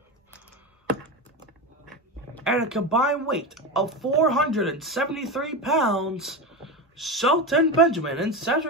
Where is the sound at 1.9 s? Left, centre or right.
Centre.